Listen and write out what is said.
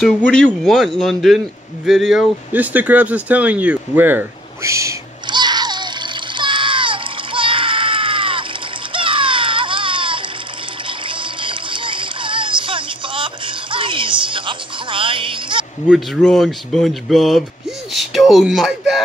So what do you want, London? Video? Mr. Krabs is telling you. Where? Whoosh. SpongeBob, please stop crying. What's wrong, SpongeBob? He stole my bag.